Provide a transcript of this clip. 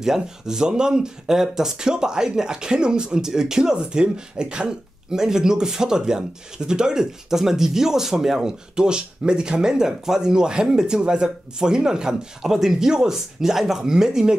Werden, sondern das körpereigene Erkennungs- und Killersystem kann im Endeffekt nur gefördert werden. Das bedeutet, dass man die Virusvermehrung durch Medikamente quasi nur hemmen bzw. verhindern kann, aber den Virus nicht einfach